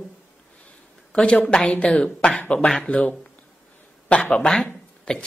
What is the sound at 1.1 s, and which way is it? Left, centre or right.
A woman's voice, centre.